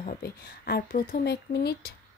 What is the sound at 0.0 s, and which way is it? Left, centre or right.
A woman's voice, left.